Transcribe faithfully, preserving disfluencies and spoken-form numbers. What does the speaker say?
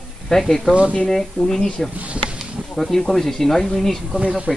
Sabe que todo tiene un inicio, todo tiene un comienzo, y si no hay un inicio, un comienzo, pues.